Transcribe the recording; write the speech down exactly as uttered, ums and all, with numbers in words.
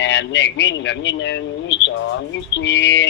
นเลขวิ่งกับมีหนึ่งมีสองมีสี่